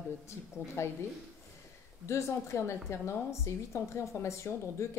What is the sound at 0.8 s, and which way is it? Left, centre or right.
Speech, left.